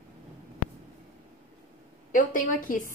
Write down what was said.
Eu tenho aqui